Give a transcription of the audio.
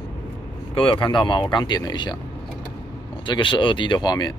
各位有看到吗？我刚点了一下，这个是2D 的画面。